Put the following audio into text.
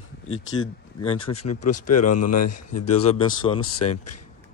E que a gente continue prosperando, né? E Deus abençoando sempre.